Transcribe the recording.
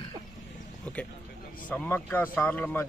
Okay. Sammakka Saralamma.